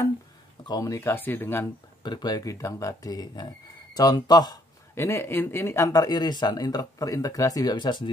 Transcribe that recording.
Komunikasi dengan berbagai bidang tadi. Ya. Contoh, ini antar irisan, terintegrasi, tidak bisa sendiri.